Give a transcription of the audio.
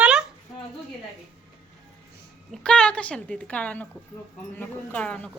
मला? काळा कशाला देते? काळा नको, नको, काळा नको.